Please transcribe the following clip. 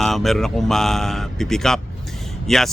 Meron akong ma-pick up. Yes.